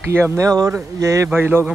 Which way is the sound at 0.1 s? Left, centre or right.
Centre.